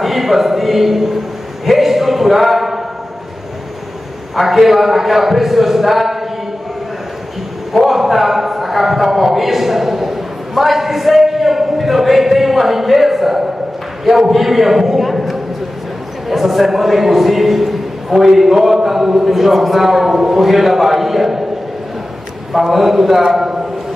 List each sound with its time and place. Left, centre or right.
0.0 s a man's voice: centre
1.7 s a sound: centre
4.4 s a man's voice: centre
7.7 s a man's voice: centre
22.5 s a man's voice: centre
23.2 s a sound: centre